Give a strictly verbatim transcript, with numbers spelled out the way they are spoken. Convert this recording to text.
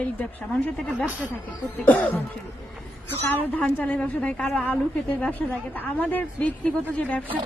ব্যবসা, মানুষের তো একটা ব্যবসা থাকে প্রত্যেকটা মানুষেরই, তো কারো ধান চালের ব্যবসা থাকে, কারো আলু ক্ষেতের ব্যবসা থাকে। তো আমাদের ব্যক্তিগত যে ব্যবসা।